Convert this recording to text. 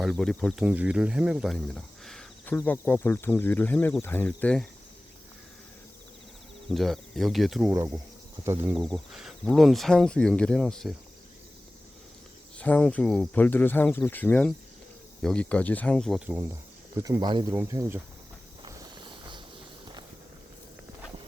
말벌이 벌통 주위를 헤매고 다닙니다. 풀밭과 벌통 주위를 헤매고 다닐 때 이제 여기에 들어오라고 갖다 놓은 거고, 물론 사양수 연결해 놨어요. 사양수, 벌들을 사양수를 주면 여기까지 사양수가 들어온다. 그 좀 많이 들어온 편이죠.